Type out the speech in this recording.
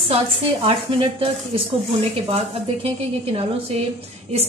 7 से 8 मिनट तक इसको भूनने के बाद अब देखें कि ये किनारों से इस